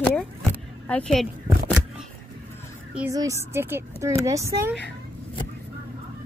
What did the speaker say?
Here, I could easily stick it through this thing.